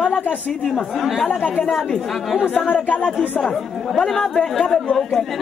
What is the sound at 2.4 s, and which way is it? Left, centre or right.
Speech, left.